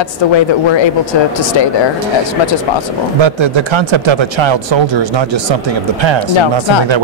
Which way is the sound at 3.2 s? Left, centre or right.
Right.